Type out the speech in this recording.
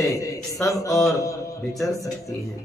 सब और विचर सकती हैं।